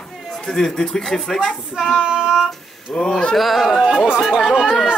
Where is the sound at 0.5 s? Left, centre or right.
Centre.